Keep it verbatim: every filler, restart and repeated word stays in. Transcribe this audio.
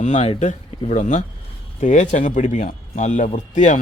നന്നായിട്ട് ഇവിടെ ഒന്ന് തേച്ചങ്ങ് പിടിപ്പിക്കണം. നല്ല വൃത്തിയാ.